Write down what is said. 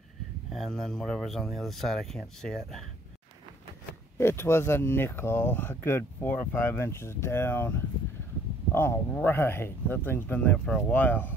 And then whatever's on the other side, I can't see it. It was a nickel, a good 4 or 5 inches down. All right, that thing's been there for a while.